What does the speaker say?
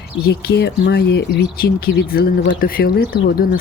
яке має відтінки від зеленувато-фіолетового до